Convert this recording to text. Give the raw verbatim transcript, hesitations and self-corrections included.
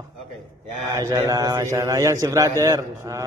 Okay. Yan. Mashallah, mashallah. Yan si brother. Ah.